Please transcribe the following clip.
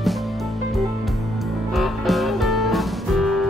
(no speech)